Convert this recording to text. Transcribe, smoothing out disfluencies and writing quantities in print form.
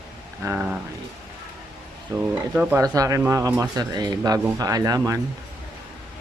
Okay. So ito para sa akin mga kamaster, eh, bagong kaalaman.